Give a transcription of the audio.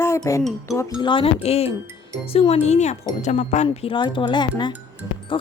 ได้เป็นตัว P100นั่นเอง ซึ่งวันนี้เนี่ยผมจะมาปั้น P100ตัวแรกนะ ก็